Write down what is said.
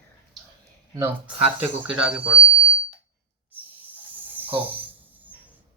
নাও, হাত টেকো, কেটে আগে পড়বা কও।